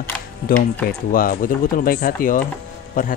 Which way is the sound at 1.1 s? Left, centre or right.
Left.